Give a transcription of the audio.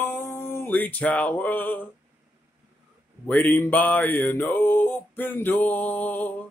Lonely tower, waiting by an open door.